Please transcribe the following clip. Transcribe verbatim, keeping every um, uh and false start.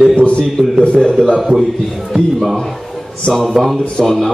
Est possible de faire de la politique dignement sans vendre son âme.